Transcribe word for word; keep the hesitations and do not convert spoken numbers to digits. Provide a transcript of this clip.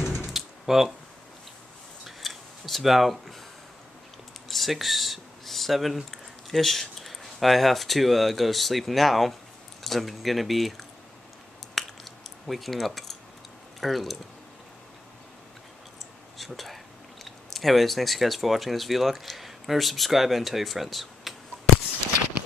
Well, it's about six, seven-ish. I have to uh, go to sleep now because I'm gonna be waking up early. So tired. Anyways, thanks you guys for watching this vlog. Remember to subscribe and tell your friends.